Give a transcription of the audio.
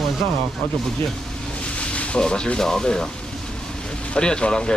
晚上好，好久不见。好，我收头买啦。啊，你也带人。